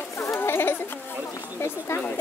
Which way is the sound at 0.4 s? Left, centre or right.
Left.